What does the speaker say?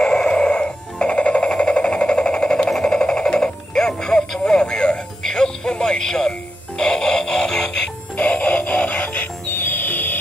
Aircraft Warrior, transformation.